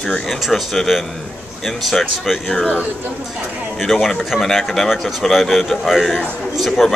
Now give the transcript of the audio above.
If you're interested in insects, but you don't want to become an academic, that's what I did. I support